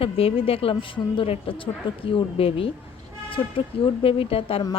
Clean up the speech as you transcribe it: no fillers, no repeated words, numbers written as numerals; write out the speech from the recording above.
Baby দেখলাম, সুন্দর একটা ছোট্ট কিউট বেবি। ছোট্ট কিউট বেবিটা তার মা।